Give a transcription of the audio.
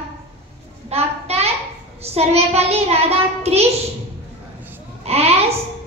Dr. Sarvepalli Radhakrishnan as.